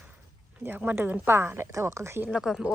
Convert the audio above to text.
อยากมาเดินป่าแหละ แต่ว่าก็เห็นแล้วก็